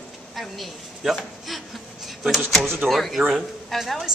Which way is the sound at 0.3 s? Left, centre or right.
Centre.